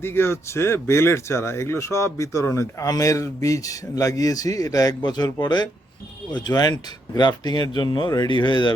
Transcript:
দিকে হচ্ছে বেলের চারা, এগুলো সব বিতরণের। আমের বীজ লাগিয়েছি, এটা 1 বছর পরে জয়েন্ট গ্রাফটিংয়ের জন্য রেডি হয়ে যাবে।